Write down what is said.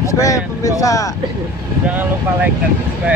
Subscribe pemirsa. Jangan lupa like dan subscribe.